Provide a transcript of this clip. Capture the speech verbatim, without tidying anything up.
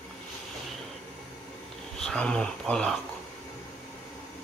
Samo polako.